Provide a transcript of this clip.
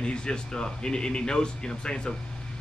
He's just, and he knows, you know what I'm saying? So.